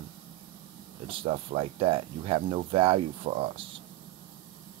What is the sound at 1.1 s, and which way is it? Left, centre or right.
Speech, right.